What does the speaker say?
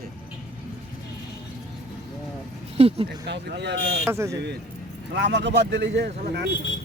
শালা আমাকে বাদ দিলি যে শালা।